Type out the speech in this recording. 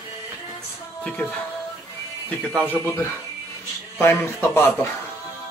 Тільки там вже буде таймінг табата.